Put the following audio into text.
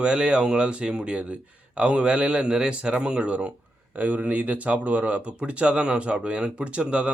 வேலையை அவங்களால செய்ய முடியாது. அவங்க வேலையில் நிறைய சிரமங்கள் வரும். இவர் இதை சாப்பிடுவாரோ, அப்போ பிடிச்சா தான் நான் சாப்பிடுவேன், எனக்கு பிடிச்சிருந்தா தான்.